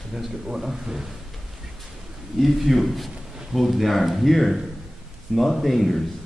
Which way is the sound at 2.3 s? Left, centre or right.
Centre.